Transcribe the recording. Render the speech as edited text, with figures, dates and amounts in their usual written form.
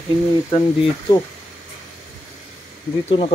Initan dito. Dito.